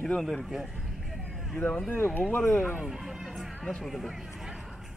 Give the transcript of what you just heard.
இது வந்து இருக்குது. இதை வந்து ஒவ்வொரு என்ன சொல்கிறது.